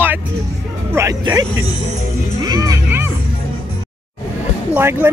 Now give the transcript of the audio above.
Right there. Like, let